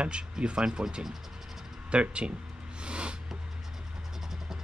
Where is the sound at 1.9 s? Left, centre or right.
Right.